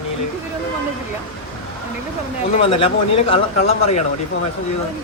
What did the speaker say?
എനിക്കിതിലൊന്നും വന്നിട്ടില്ല. ഉണ്ടെങ്കിൽ പറഞ്ഞാൽ. ഒന്നും വന്നില്ല. അപ്പൊ ഒനിയിൽ കള്ളം പറയണോ ഡിഫോമേഷൻ ചെയ്തത്?